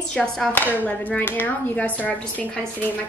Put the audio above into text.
It's just after 11 right now. You guys saw I've just been kind of sitting in my